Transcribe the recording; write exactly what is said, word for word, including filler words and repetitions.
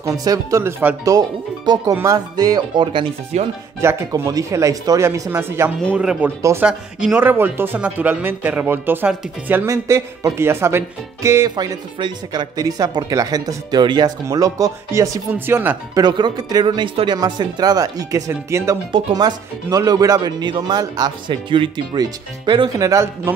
Conceptos, les faltó un poco más de organización, ya que, como dije, la historia a mí se me hace ya muy revoltosa, y no revoltosa naturalmente, revoltosa artificialmente, porque ya saben que Five Nights at Freddy's se caracteriza porque la gente hace teorías como loco y así funciona, pero creo que traer una historia más centrada y que se entienda un poco más no le hubiera venido mal a Security Breach. Pero en general no.